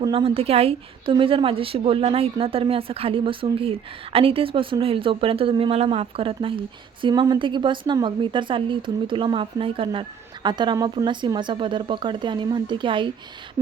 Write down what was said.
पुन्हा म्हणते की आई, तुम्ही जर माझ्याशी बोलला नाहीत ना तर मी असं खाली बसून घेईल आणि इथेच बसून राहील जोपर्यंत तुम्ही मला माफ करत नाही. सीमा म्हणते की बस ना मग, मी तर चालली इथून, मी तुला माफ नाही करणार. आता रमा पुन्हा सीमाचा पदर पकडते आणि म्हणते की आई.